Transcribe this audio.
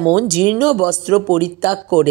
জীর্ণ বস্ত্র পরিত্যাগ করে।